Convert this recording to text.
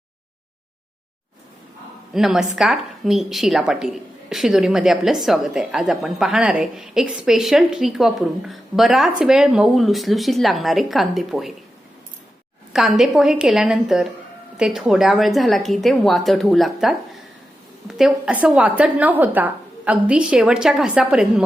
नमस्कार, मी शीला पाटील, शिदोरीमध्ये आपलं स्वागत आहे. आज आपण पाहणार आहे एक स्पेशल ट्रिक वापरून बराच वेळ मऊ लुसलुशीत लागणारे कांदे पोहे. कांदे पोहे केल्यानंतर ते थोडा वेळ झाला की ते वातट होऊ लागतात. ते असं वातट न होता अगदी शेवटच्या घासापर्यंत.